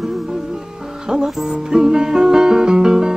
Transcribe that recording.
холостые.